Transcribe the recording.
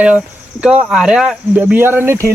કે આર્યા બિયારણની.